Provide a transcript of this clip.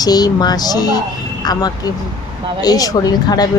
সেই মাসি আমাকে এই শরীর খারাপের।